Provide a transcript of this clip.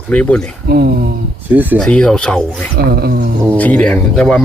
เลยบ่นี่ อืม สีเสือ สีเศร้าๆไง เออเออ สีแดงแต่ว่า